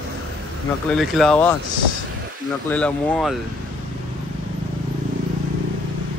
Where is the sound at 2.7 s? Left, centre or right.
Centre.